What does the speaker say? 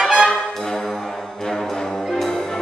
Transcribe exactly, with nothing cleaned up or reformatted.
(no speech)